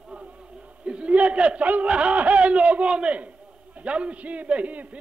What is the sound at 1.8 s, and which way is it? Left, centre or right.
A man's voice, right.